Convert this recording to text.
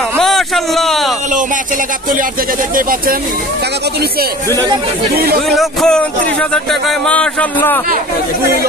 মাশাআল্লাহ। মাশাআল্লাহ, গাবতলী হাট থেকে দেখতেই পাচ্ছেন। টাকা কত নিচ্ছে? 2,29,000 টাকায় মাশাআল্লাহ।